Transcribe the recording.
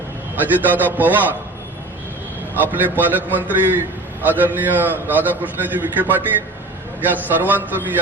अजितदादा पवार, आपले पालकमंत्री आदरणीय राधाकृष्णजी विखे पाटील, या सर्वांचं मी.